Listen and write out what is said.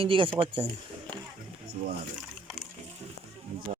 Hindi ka sukat yan. Subukan natin. Medyo.